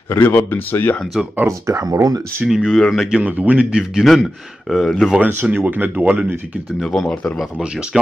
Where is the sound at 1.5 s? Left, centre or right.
Right.